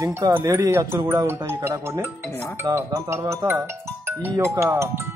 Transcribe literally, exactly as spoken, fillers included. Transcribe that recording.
ఇంకా లేడీ అచ్చులు కూడా ఉంటాయి ఇక్కడ కొన్ని. దా- దాని తర్వాత ఈ యొక్క.